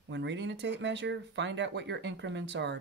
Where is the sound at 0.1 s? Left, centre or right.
Right.